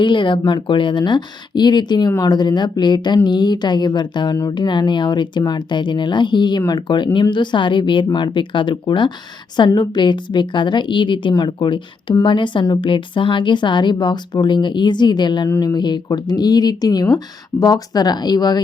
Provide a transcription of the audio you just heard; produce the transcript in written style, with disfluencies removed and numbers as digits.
ಕೈಲಿ ರಬ್ ಮಾಡ್ಕೊಳ್ಳಿ ಅದನ್ನು. ಈ ರೀತಿ ನೀವು ಮಾಡೋದ್ರಿಂದ ಪ್ಲೇಟ ನೀಟಾಗಿ ಬರ್ತಾವೆ ನೋಡಿ. ನಾನು ಯಾವ ರೀತಿ ಮಾಡ್ತಾ ಇದ್ದೀನಲ್ಲ, ಹೀಗೆ ಮಾಡ್ಕೊಳ್ಳಿ. ನಿಮ್ಮದು ಸಾರಿ ವೇರ್ ಮಾಡಬೇಕಾದ್ರೂ ಕೂಡ ಸಣ್ಣ ಪ್ಲೇಟ್ಸ್ ಬೇಕಾದ್ರೆ ಈ ರೀತಿ ಮಾಡ್ಕೊಳ್ಳಿ. ತುಂಬಾ ಸಣ್ಣ ಪ್ಲೇಟ್ಸ್. ಹಾಗೆ ಸಾರಿ box folding easy ಇದೆ, ಎಲ್ಲನೂ ನಿಮಗೆ ಹೇಳ್ಕೊಡ್ತೀನಿ. ಈ ರೀತಿ ನೀವು ಬಾಕ್ಸ್ ಥರ ಇವಾಗ.